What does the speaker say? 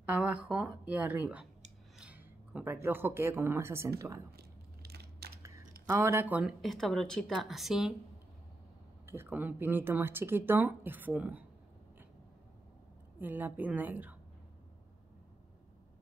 Abajo y arriba, como para que el ojo quede como más acentuado. Ahora con esta brochita así, que es como un pinito más chiquito, esfumo el lápiz negro.